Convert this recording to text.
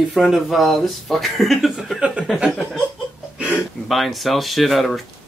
Friend of this fucker. Buy and sell shit out of.